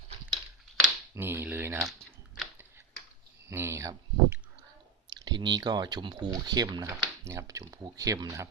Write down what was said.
นี่เลยนะครับ นี่ครับ ทีนี้ก็ชมพูเข้มนะครับนี่ครับ ชมพูเข้มนะครับ